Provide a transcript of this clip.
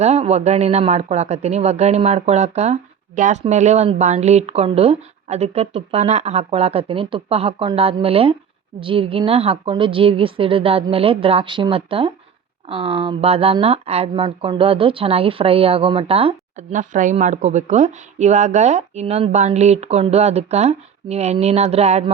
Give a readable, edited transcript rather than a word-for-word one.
ಒಗ್ಗರಣೆನ ಮಾಡ್ಕೊಳಕತ್ತೀನಿ. ಒಗ್ಗರಣೆ ಮಾಡ್ಕೊಳಕ್ಕೆ ಗ್ಯಾಸ್ ಮೇಲೆ ಒಂದು ಬಾಣಲಿ ಇಟ್ಕೊಂಡು ಅದಕ್ಕೆ ತುಪ್ಪನ ಹಾಕ್ಕೊಳಕತ್ತೀನಿ. ತುಪ್ಪ ಹಾಕ್ಕೊಂಡಾದ್ಮೇಲೆ ಜೀರಿಗೆನ ಹಾಕ್ಕೊಂಡು, ಜೀರಿಗೆ ಸಿಡಿದಾದ್ಮೇಲೆ ದ್ರಾಕ್ಷಿ ಮತ್ತು ಬಾದಾಮನ್ನ ಆ್ಯಡ್ ಮಾಡಿಕೊಂಡು ಅದು ಚೆನ್ನಾಗಿ ಫ್ರೈ ಆಗೋ ಮಟ್ಟ ಅದನ್ನ ಫ್ರೈ ಮಾಡ್ಕೋಬೇಕು. ಇವಾಗ ಇನ್ನೊಂದು ಬಾಣಲಿ ಇಟ್ಕೊಂಡು ಅದಕ್ಕೆ ನೀವು ಎಣ್ಣೆನಾದರೂ ಆ್ಯಡ್.